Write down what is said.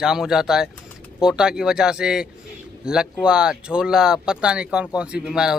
जाम हो जाता है। पोटा की वजह से लकवा, झोला, पता नहीं कौन कौन सी बीमारी।